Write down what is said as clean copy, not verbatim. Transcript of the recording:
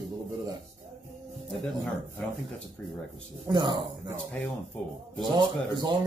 A little bit of that. That doesn't hurt. I don't think that's a prerequisite. No, no. It's pale and full. As long